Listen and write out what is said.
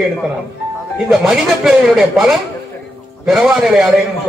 எடுத்தேன். இந்த மனித பிறவியுடைய பலன் பிறவா நிலை அடையணும்னு.